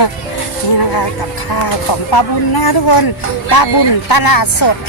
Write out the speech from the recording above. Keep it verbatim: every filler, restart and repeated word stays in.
นี่นะคะกับข้าวของป้าบุญนะคะทุกคนป้าบุญตลาดสด